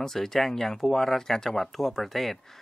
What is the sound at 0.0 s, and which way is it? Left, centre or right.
Speech, centre.